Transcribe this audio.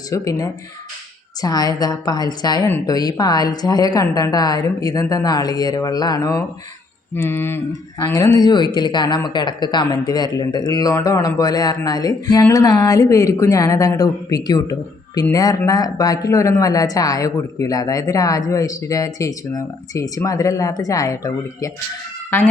പിന്നെ ചായ ദാ പാൽ ചായ ഉണ്ട് കേട്ടോ. ഈ പാൽ ചായ കണ്ടാണ്ട് ആരും ഇതെന്താ നാളികേര വെള്ളമാണോ അങ്ങനെയൊന്നും ചോദിക്കില്ല. കാരണം നമുക്ക് ഇടയ്ക്ക് കമൻറ്റ് വരലുണ്ട്. ഉള്ളോണ്ട് ഓണം പോലെ പറഞ്ഞാൽ ഞങ്ങൾ 4 പേർക്കും ഞാനതങ്ങോട്ട് ഒപ്പിക്കും കേട്ടോ. പിന്നെ പറഞ്ഞാൽ ബാക്കിയുള്ളവരൊന്നും വല്ലാതെ ചായ കുടിക്കില്ല. അതായത് രാജു, ഐശ്വര്യ, ചേച്ചി മധുരമില്ലാത്ത ചായ കേട്ടോ കുടിക്കുക.